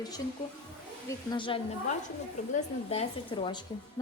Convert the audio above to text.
Дівчинку. Вік, на жаль, не бачу, але приблизно 10 років.